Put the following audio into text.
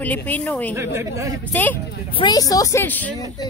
Pilipino eh. See? Free sausage.